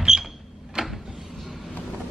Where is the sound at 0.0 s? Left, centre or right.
Centre.